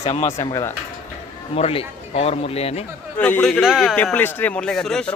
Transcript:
సెమ్మ సెమ్మ కదా మురళి, పవర్ మురళి అని. ఇప్పుడు ఇక్కడ ఈ టెంపుల్ హిస్టరీ మురళి గారు చెప్తారు.